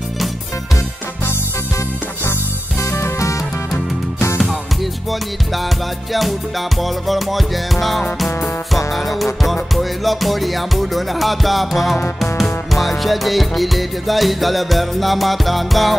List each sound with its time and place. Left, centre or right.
3.0 s music: left
6.8 s music: centre